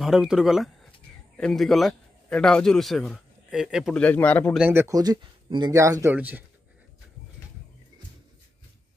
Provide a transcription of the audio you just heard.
ଘର ଭିତରକୁ ଗଲା, ଏମିତି ଗଲା। ଏଇଟା ହେଉଛି ରୋଷେଇ ଘର। ଏପଟୁ ଯାଇଛି, ମୁଁ ଆରପଟୁ ଯାଇକି ଦେଖାଉଛି। ଗ୍ୟାସ୍ ଜଳୁଛି।